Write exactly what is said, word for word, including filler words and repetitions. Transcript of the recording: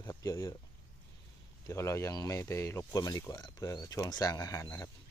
ครับเยอะๆเดี๋ยวเรายังไม่ไปรบกวนมันดีกว่า เพื่อช่วงสร้างอาหารนะครับ